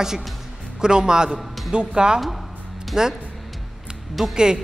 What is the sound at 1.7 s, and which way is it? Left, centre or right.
A woman's voice, right.